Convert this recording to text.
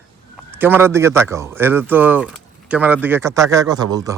ক্যামেরার দিকে তাকাও, এর তো ক্যামেরার দিকে তাকায় কথা বলতে।